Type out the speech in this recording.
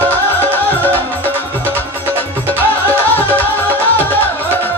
(no speech)